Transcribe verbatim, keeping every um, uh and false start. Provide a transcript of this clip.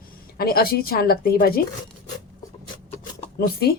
आणि अशी छान लागते ही भाजी नुसती.